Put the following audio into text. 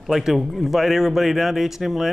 I'd like to invite everybody down to H&M.